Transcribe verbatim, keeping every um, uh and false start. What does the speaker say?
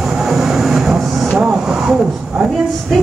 Tas sāka pūst arvien stiprāk.